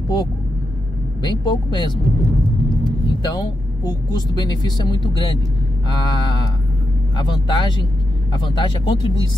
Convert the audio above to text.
Pouco, bem pouco mesmo. Então o custo-benefício é muito grande. A vantagem, a contribuição.